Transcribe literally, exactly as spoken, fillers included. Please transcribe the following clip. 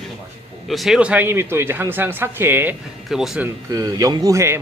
요 세이로 사장님이 또 이제 항상 사케 그 무슨 그 연구회.